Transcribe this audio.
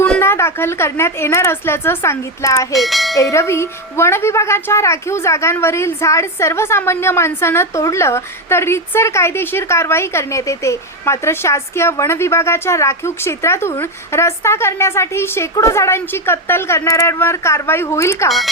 गुन्हा दाखल करण्यात येणार असल्याचं सांगितलं आहे. एरवी वन विभागाच्या राखीव जागांवरील झाड सर्वसामान्य माणसानं तोडलं तर रीतसर कायदेशीर कारवाई करण्यात येते. मात्र शासकीय वन विभागाच्या राखीव क्षेत्रातून रस्ता करण्यासाठी शेकडो झाडांची कत्तल करणाऱ्यांवर कारवाई होईल का?